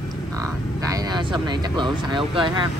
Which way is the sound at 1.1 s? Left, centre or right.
Centre.